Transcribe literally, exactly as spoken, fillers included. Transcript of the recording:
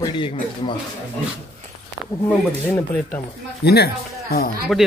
पड़ी एक मिनट उसमें भर लेना प्लेटा में। इन्हें हाँ। बढ़िया।